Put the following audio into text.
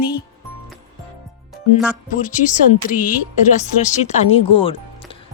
नागपूरची संत्री रसरशीत आणि गोड.